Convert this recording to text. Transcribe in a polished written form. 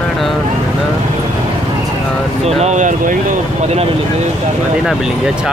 So now we are going to Madina building. Madina building.